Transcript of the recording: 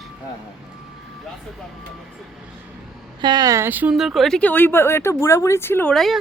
হ্যাঁ, সুন্দর করে। এটা কি ওই একটা বুড়া বুড়ি ছিল, ওরাই?